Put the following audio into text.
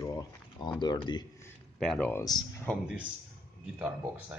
Under the pedals. From this guitar box.